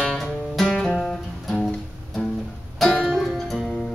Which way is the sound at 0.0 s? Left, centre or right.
Centre.